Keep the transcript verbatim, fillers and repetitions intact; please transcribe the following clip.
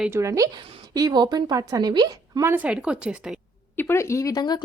చూడండి, ఈ open parts అనేవి మన సైడ్కి వచ్చేస్తాయి. ఇప్పుడు ఈ విధంగా.